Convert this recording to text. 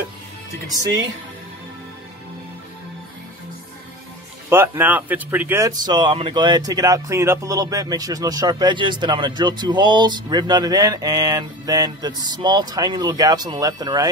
If you can see. But now it fits pretty good, so I'm going to go ahead and take it out, clean it up a little bit, make sure there's no sharp edges. Then I'm going to drill two holes, rivnut it in, and then the small tiny little gaps on the left and right.